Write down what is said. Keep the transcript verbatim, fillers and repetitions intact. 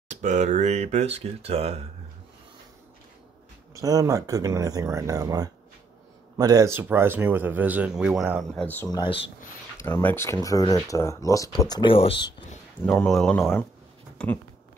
It's buttery biscuit time. So I'm not cooking anything right now. My my dad surprised me with a visit, and we went out and had some nice uh, Mexican food at uh, Los Potrillos, Normal, Illinois.